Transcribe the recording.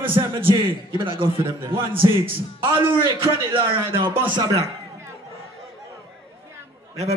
G. Give me that go for them there. 1 6. All who rate Chronic Law right now, Bossa Black. Never.